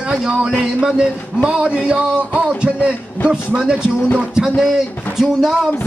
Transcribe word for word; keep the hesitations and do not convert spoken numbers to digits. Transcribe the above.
عیال من ماریا آکل دشمن جون و تنه جونم.